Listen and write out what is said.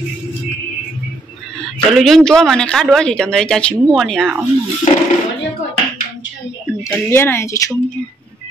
Cho lưu dân chúa mà nó cá đũa thì chẳng thấy cha chỉ mua nè. Cái lia này chỉ chung.